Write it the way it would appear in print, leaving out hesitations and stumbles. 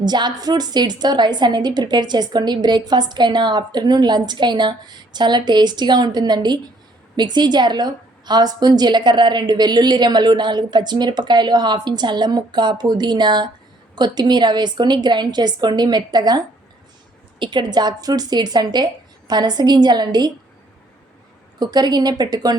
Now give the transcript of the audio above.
Jack fruit సీడ్స్తో rice అనేది prepare చేసుకోండి. బ్రేక్ఫాస్ట్కైనా afternoon లంచ్కైనా చాలా టేస్టీగా ఉంటుందండి. మిక్సీ జార్లో హాఫ్ స్పూన్ జీలకర్ర, 2 వెల్లుల్లి రెమ్మలు, 4 పచ్చిమిరపకాయలు, హాఫ్ ఇంచ్ అల్లం ముక్క, పుదీనా, కొత్తిమీర వేసుకొని గ్రైండ్ చేసుకోండి మెత్తగా. ఇక్కడ Jack fruit seeds అంటే పనస గింజలండి. కుక్కర్ గిన్నె పెట్టుకోండి.